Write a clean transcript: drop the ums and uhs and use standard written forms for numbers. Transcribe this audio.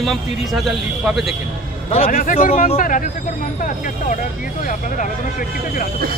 Minimum 30,000 lead পাবে, দেখে নিন। রাজাশেখর মান্থা আজকে একটা অর্ডার দিয়েছে আপনাদের আলোচনার প্রেক্ষিতে যে।